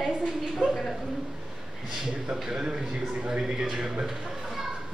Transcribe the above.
ऐसे ही कब करा तुमने? ये तब करा जब ऋषि को सिखा रही थी कैसे करना।